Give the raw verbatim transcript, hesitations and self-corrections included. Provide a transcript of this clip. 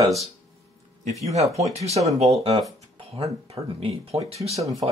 If you have point two seven volt, uh, pardon, pardon me, point two seven five.